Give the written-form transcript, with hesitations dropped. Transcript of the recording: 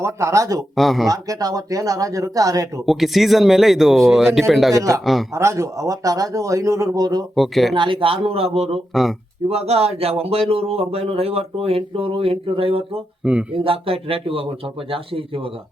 ಅವತ್ತು ಹರಾಜು. ಹಾ ಹಾ ಮಾರ್ಕೆಟ್ ಅವತ್ತೇನು ಹರಾಜು ಇರುತ್ತೆ ಆ rate. Okay, season ಮೇಲೆ ಇದು ಡಿಪೆಂಡ್ ಆಗುತ್ತೆ. ಹರಾಜು ಅವತ್ತು ಹರಾಜು 500 ಇರ್ಬೋದು, ನಾಳೆಗೆ 600 ಆಗ್ಬೋದು. ಇವಾಗ 900, 950, 800, 850 ಹಿಂಗ ಆಗ್ತೈತೆ ರೇಟ್. ಇವಾಗ ಒಂದ್ ಸ್ವಲ್ಪ ಜಾಸ್ತಿ ಐತಿ ಇವಾಗ.